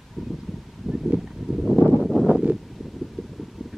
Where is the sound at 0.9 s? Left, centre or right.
Centre.